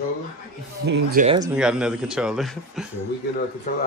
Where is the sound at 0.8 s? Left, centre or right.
Right.